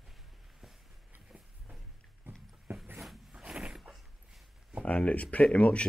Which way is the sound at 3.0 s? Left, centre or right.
Centre.